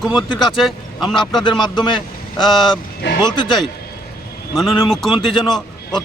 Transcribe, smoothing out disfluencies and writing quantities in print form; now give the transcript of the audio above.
মুখ্যমন্ত্রীর কাছে আমরা আপনাদের মাধ্যমে বলতে চাই, মাননীয় মুখ্যমন্ত্রী যেন।